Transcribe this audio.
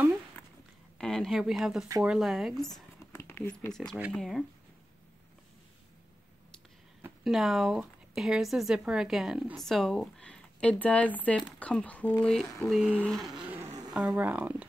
And here we have the four legs, these pieces right here. Now here's the zipper again. So it does zip completely around.